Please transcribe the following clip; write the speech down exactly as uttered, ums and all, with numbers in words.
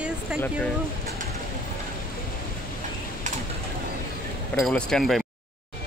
Thank you. ওটাকে বলে stand by.